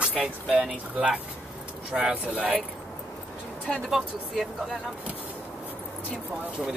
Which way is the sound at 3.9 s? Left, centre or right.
Centre.